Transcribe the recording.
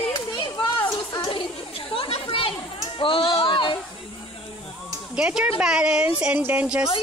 Phone a friend. Oh. Get your balance and then just